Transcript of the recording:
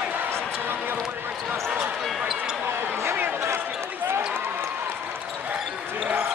Sends her run the other way, right to left, 4-3, right down low. Ogunyemi into the basket. Releases it in. 15 minutes.